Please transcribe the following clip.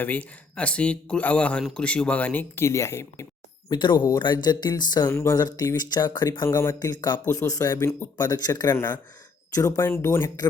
असे आवाहन कृषी विभागाने केले आहे. मित्र हो, राज्यातील सन 2023च्या खरीप हंगामातील कापूस व सोयाबीन उत्पादक शेतकऱ्यांना 0.2 हेक्टर.